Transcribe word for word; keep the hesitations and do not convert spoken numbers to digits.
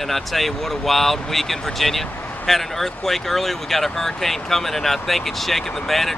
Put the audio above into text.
And I tell you, what a wild week in Virginia. Had an earthquake earlier, we got a hurricane coming, and I think it's shaking the manager.